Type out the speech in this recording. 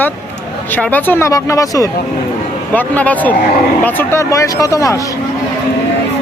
ষাড় বাছুর না বকনা বাছুর? বকনা বাছুর। বাছুরটার বয়স কত মাস?